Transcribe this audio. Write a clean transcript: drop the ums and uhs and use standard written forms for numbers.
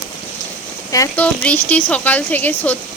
এত বৃষ্টি সকাল থেকে। সত্যি।